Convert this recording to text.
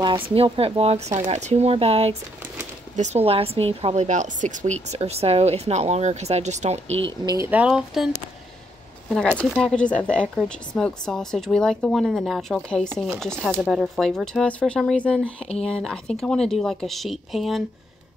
Last meal prep vlog, so I got 2 more bags. This will last me probably about 6 weeks or so, if not longer, because I just don't eat meat that often. And I got 2 packages of the Eckrich smoked sausage. We like the one in the natural casing. It just has a better flavor to us for some reason. And I think I want to do like a sheet pan.